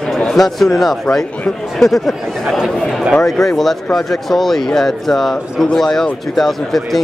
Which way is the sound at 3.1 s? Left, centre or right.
Centre.